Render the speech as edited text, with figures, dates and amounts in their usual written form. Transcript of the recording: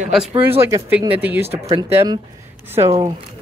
A sprue's like a thing that they use to print them. So.